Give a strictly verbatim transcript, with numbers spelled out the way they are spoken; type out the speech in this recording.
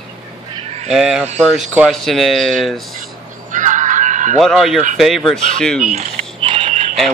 And her first question is, what are your favorite shoes? And